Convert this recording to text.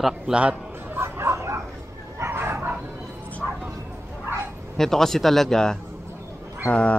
Truck lahat. Ito kasi talaga,